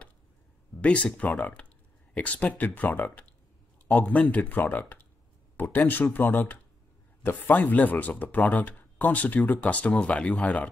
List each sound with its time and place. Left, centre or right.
0.7 s speech: centre